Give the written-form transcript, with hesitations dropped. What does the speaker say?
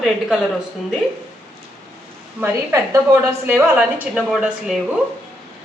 Red colour వస్తుంది. మరీ పెద్ద బోర్డర్స్ లేవు, అలానే చిన్న బోర్డర్స్ లేవు.